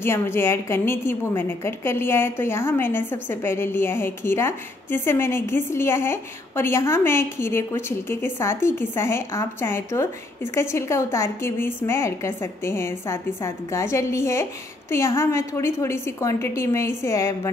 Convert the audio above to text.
सब्जियां मुझे ऐड करनी थी वो मैंने कट कर लिया है। तो यहाँ मैंने सबसे पहले लिया है खीरा, जिसे मैंने घिस लिया है और यहाँ मैं खीरे को छिलके के साथ ही घिसा है। आप चाहें तो इसका छिलका उतार के भी इसमें ऐड कर सकते हैं। साथ ही साथ गाजर ली है, तो यहाँ मैं थोड़ी थोड़ी सी क्वांटिटी में इसे।